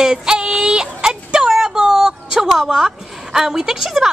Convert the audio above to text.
Is a adorable Chihuahua. We think she's about